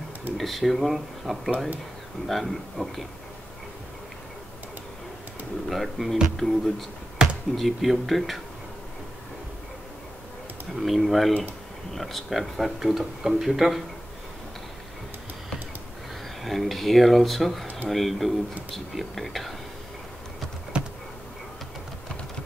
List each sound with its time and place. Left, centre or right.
0.4 s speech: centre
5.7 s speech: centre
7.2 s basketball bounce: centre
7.5 s speech: centre
10.8 s speech: centre
16.4 s speech: centre
20.7 s a sound: right